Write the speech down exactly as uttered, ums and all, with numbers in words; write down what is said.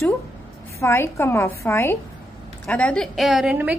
To five comma five, அதாவது ரெண்டுமே.